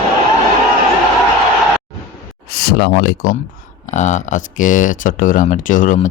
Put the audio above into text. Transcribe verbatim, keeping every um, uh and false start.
আসসালামু আলাইকুম। আজকে চট্টগ্রামের জহুর আহমেদ।